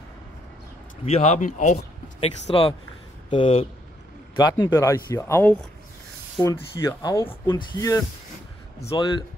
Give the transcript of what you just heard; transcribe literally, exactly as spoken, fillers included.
Wir haben auch extra äh, Gartenbereich hier auch und hier auch. Und hier soll